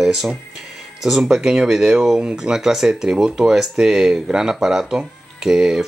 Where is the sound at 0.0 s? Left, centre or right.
Centre.